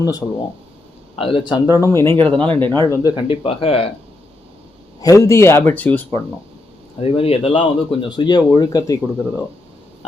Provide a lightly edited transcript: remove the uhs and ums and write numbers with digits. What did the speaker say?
சொல்லுவோம். அதில் சந்திரனும் இணைங்கிறதுனால இன்றைய நாள் வந்து கண்டிப்பாக healthy habits use பண்ணணும். அதே மாதிரி எதெல்லாம் வந்து கொஞ்சம் சுய ஒழுக்கத்தை கொடுக்குறதோ.